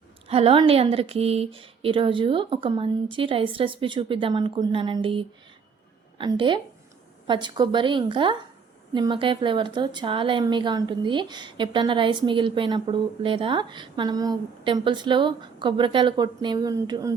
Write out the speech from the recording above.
Hello అండి అందరికీ. ఈరోజు ఒక మంచి రైస్ రెసిపీ చూపిద్దాం అనుకుంటున్నానండి. అంటే పచ్చి కొబ్బరి ఇంకా నిమ్మకాయ ఫ్లేవర్తో చాలా ఎమ్మీగా ఉంటుంది. ఎప్పుడన్నా రైస్ మిగిలిపోయినప్పుడు లేదా మనము టెంపుల్స్లో కొబ్బరికాయలు కొట్టినవి.